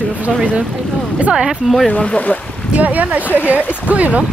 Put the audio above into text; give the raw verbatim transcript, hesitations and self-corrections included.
You know, for some reason. I know. It's not like I have more than one vlog, but You you want that shirt here? It's good, you know.